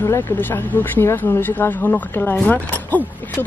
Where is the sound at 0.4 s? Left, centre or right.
Left.